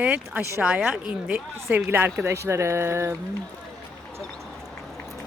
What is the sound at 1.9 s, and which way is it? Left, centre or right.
Speech, right.